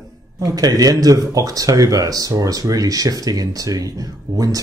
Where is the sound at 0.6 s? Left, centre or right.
Right.